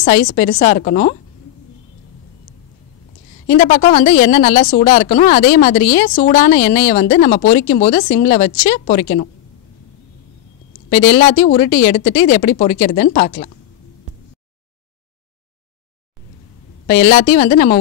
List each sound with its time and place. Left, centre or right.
0.0 s a woman's voice: left
3.4 s a woman's voice: left
10.9 s a woman's voice: left
16.8 s a woman's voice: left